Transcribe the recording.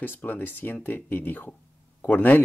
Resplandeciente y dijo: Cornelio.